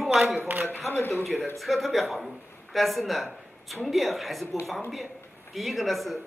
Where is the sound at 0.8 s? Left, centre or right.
Left.